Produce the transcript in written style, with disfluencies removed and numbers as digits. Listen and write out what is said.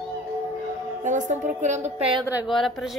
Elas estão procurando pedra agora pra gente.